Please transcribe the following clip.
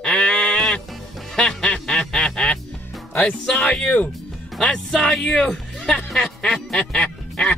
I saw you! I saw you!